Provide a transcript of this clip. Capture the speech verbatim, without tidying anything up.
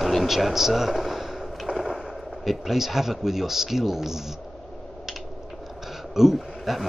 In chat, sir. It plays havoc with your skills. Ooh, that might.